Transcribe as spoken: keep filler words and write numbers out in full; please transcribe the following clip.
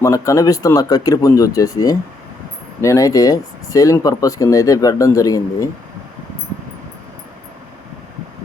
మనకు కనిపిస్తున్న కక్కిరి పుంజు వచ్చేసి నేనైతే సేలింగ్ పర్పస్ కింద అయితే పెట్టడం జరిగింది.